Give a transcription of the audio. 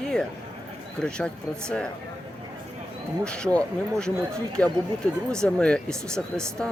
Кричать про це. Тому що ми можемо тільки або бути друзями Ісуса Христа,